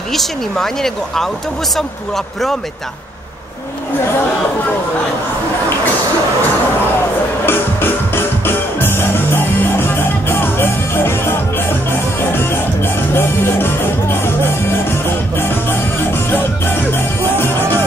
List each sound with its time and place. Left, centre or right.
0.1 s speech: centre
7.4 s music: left